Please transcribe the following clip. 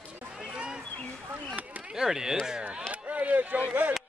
There it is. There it is, Joe. There.